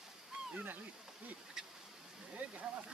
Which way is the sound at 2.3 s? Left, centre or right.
Right.